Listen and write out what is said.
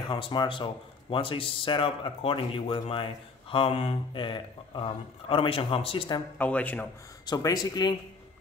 HomeSmart. So once I set up accordingly with my home automation home system, I will let you know. So basically,